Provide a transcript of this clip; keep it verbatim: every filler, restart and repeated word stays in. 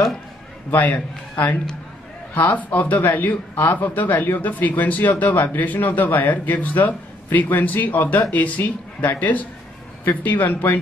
Wire, and half of the value half of the value of the frequency of the vibration of the wire gives the frequency of the A C, that is fifty-one point.